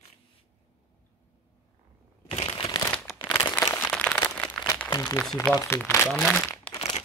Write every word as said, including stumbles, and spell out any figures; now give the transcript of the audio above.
Inclusiv axul cu cama.